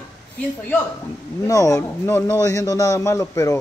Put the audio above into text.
Pienso yo, ¿verdad? No, no, no diciendo nada malo, pero.